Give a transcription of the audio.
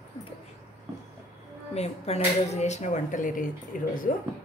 మేము పండుగ రోజు చేసిన వంటలు ఈరోజు.